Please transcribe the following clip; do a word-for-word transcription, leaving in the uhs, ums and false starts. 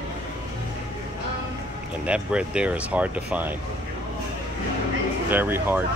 And that bread there is hard to find. Very hard.